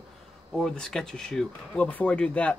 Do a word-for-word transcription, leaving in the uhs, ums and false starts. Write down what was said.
or the Skechers shoe. Well, before I do that,